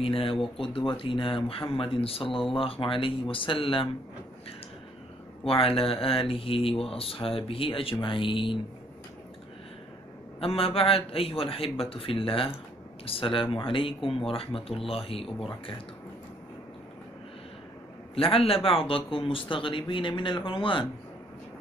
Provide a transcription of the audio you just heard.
وقدوتنا محمد صلى الله عليه وسلم وعلى آله وأصحابه أجمعين. أما بعد، أيها الأحبة في الله، السلام عليكم ورحمة الله وبركاته. لعل بعضكم مستغربين من العنوان.